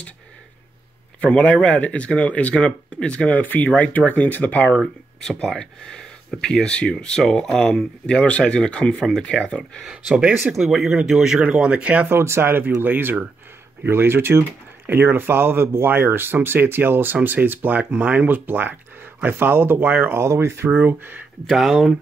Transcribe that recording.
From what I read, is gonna feed right directly into the power supply, the PSU. So the other side is going to come from the cathode. So basically what you're going to do is you're going to go on the cathode side of your laser tube, and you're going to follow the wire. Some say it's yellow, some say it's black. Mine was black. I followed the wire all the way through, down.